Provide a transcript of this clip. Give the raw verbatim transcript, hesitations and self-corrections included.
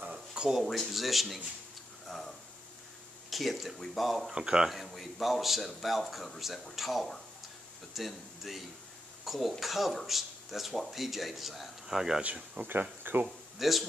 A coil repositioning uh, kit that we bought. Okay. And we bought a set of valve covers that were taller. But then the coil covers, that's what P J designed. I got you. Okay, cool. This